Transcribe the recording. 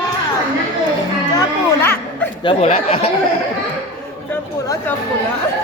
เจอปู่ละ เจอหมดแล้ว เจอปู่แล้วเจอปู่แล้ว